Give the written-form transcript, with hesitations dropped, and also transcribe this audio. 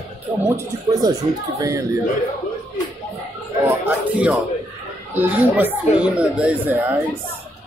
É um monte de coisa junto que vem ali, né? Ó, aqui, ó, língua suína, R$ 10.